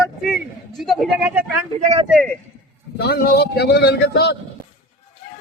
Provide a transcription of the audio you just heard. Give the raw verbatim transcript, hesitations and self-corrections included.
জুতো ভিজে গেছে, প্যান্ট ভিজে গেছে। चांद नवाब कैमरामैन के साथ।